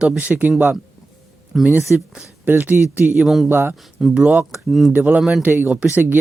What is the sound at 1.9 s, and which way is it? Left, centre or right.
Speech, right.